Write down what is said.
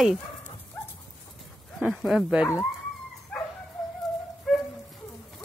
È bella.